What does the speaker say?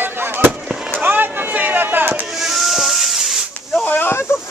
Aita siirretään! Joo, aita.